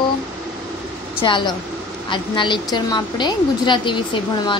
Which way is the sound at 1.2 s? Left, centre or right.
Centre.